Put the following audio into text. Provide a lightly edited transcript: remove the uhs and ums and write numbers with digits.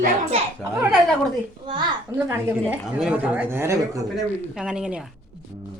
അവിടെ കൊടുത്തി. ഒന്നും കാണിക്കാൻ പിന്നെ. അങ്ങനെ വെക്ക്, നേരെ വെക്ക്. അങ്ങനെ ഇങ്ങനെയാ. ഉം.